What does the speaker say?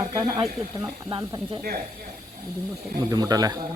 ആയി കിട്ടണം. അതാണ് പഞ്ചായത്ത് ബുദ്ധിമുട്ട്. ബുദ്ധിമുട്ടല്ലേ?